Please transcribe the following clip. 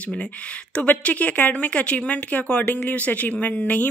मिले। तो बच्चे की एकेडमिक अचीवमेंट के अकॉर्डिंगली उसे अचीवमेंट नहीं।